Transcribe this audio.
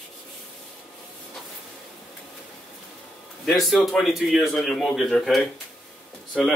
There's still 22 years on your mortgage, okay? So